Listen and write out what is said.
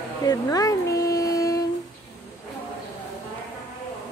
Good morning!